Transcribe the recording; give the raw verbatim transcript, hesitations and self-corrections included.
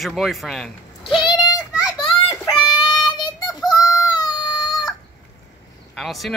Your boyfriend. Kaden's my boyfriend in the pool. I don't see no.